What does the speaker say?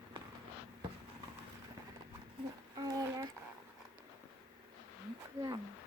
อะไรนะ เพื่อน